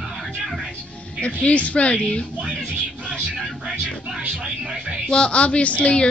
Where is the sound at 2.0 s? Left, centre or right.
Left.